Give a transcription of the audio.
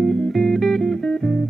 (no speech)